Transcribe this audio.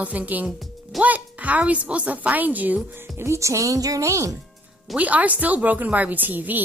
Thinking, what? How are we supposed to find you if you change your name? We are still Broken Barbie TV.